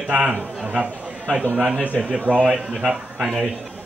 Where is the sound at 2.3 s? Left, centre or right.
Right.